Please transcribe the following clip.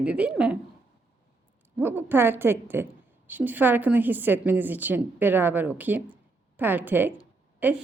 Değil mi? Ama bu peltekti. Şimdi farkını hissetmeniz için beraber okuyayım. Peltek.